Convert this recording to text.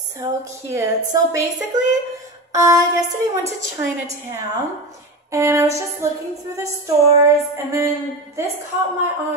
So cute. So basically, yesterday I went to Chinatown and I was just looking through the stores, and then this caught my eye.